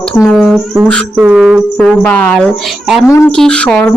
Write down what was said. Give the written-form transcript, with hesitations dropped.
রত্ন, পুষ্প, প্রবাল, এমনকি স্বর্ণ।